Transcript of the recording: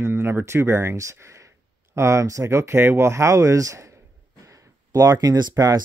And the number 2 bearings. It's like, okay, well, how is blocking this pass